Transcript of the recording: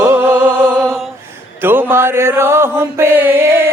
তোমার রহম পেয়ে।